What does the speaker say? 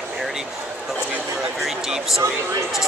Parody, but we were very deep, so we just